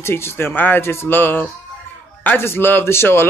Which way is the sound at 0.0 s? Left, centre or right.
Left.